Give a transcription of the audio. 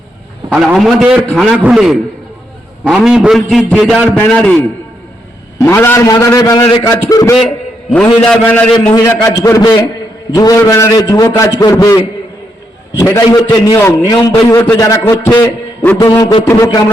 আর আমাদের খানাকুলে আমি বলছি, যে যার ব্যানারে, মাদার মাদারের ব্যানারে কাজ করবে, মহিলা ব্যানারে মহিলা কাজ করবে, যুবর ব্যানারে যুব কাজ করবে, সেটাই হচ্ছে নিয়ম। নিয়ম বহির্ভূত যারা করছে, উদ্বোধন কর্তৃপক্ষকে আমরা।